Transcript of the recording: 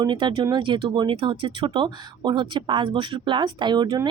বর্ণিতার জন্য, যেহেতু বর্ণিতা হচ্ছে ছোট, ওর হচ্ছে 5 বছর প্লাস, তাই ওর জন্য।